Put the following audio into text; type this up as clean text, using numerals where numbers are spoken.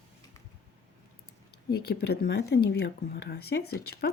Які предмети ні в якому разі зачіпати.